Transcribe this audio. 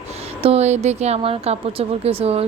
তো এদিকে আমার কাপড় চোপড় কিছু।